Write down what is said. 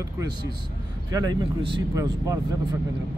Kryesisë. Fjala ime në kryesi po e zbardh vetëm fragmentin e parë.